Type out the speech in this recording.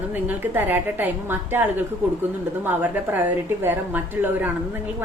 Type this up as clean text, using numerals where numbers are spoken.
നിങ്ങൾക്ക് തരാത്ത ടൈം മറ്റാളുകൾക്ക് കൊടുക്കുന്നുണ്ടെന്നും അവരുടെ പ്രയോറിറ്റി വേറെ മറ്റുള്ളവരാണെന്നും നിങ്ങൾക്ക്.